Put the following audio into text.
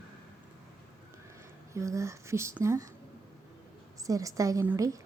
ಇವಾಗ ಫಿಶ್ನ ಸೇರಿಸ್ತಾ ಇದ್ದೀನಿ ನೋಡಿ.